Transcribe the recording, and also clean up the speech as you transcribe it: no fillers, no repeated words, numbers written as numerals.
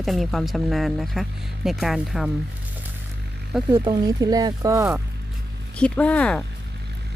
จะมีความชำนาญนะคะ ในการทำ ก็คือตรงนี้ที่แรกก็ คิดว่า